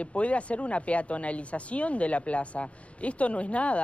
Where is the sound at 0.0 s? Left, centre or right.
Left.